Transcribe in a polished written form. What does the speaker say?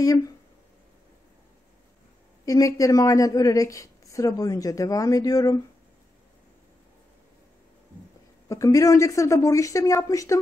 İlmeklerimi aynen örerek sıra boyunca devam ediyorum. Bakın bir önceki sırada burgu işlemi yapmıştım.